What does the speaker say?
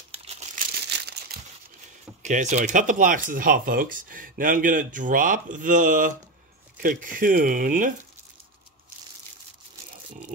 Okay, so I cut the plastic off, folks. Now I'm going to drop the cocoon.